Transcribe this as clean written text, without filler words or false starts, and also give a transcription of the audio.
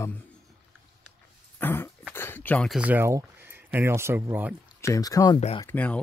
John Cazale, and he also brought James Caan back. Now,